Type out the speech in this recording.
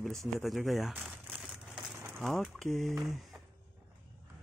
Beli senjata juga ya. Oke.